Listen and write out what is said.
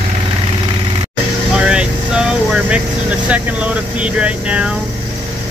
Alright, so we're mixing the second load of feed right now.